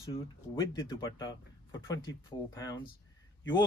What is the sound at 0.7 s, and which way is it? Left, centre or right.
Speech, centre.